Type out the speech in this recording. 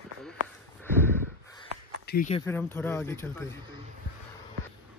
ठीक है, फिर हम थोड़ा आगे चलते हैं।